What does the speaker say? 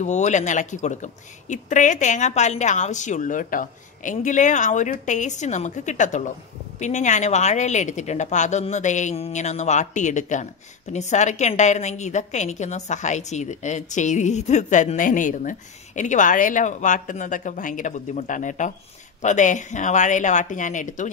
ഇതുപോലെ ഒന്ന് ഇളക്കി കൊടുക്കും. ഇത്രേ തേങ്ങാപ്പാലിന്റെ ആവശ്യമുള്ളൂ കേട്ടോ, എങ്കിലേ ആ ഒരു ടേസ്റ്റ് നമുക്ക് കിട്ടത്തുള്ളൂ. പിന്നെ ഞാൻ വാഴയില എടുത്തിട്ടുണ്ട്. അപ്പോൾ അതൊന്ന് ദേ ഇങ്ങനെ ഒന്ന് വാട്ടിയെടുക്കുകയാണ്. അപ്പം നിസാറൊക്കെ ഉണ്ടായിരുന്നെങ്കിൽ ഇതൊക്കെ എനിക്കൊന്ന് സഹായിച്ച് ചെയ്ത് തന്നേനായിരുന്നു. എനിക്ക് വാഴയില വാട്ടുന്നതൊക്കെ ഭയങ്കര ബുദ്ധിമുട്ടാണ് കേട്ടോ. അപ്പോൾ അതേ വാഴയില വാട്ടി ഞാൻ എടുത്തു.